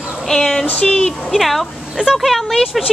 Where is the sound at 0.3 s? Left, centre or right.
Centre.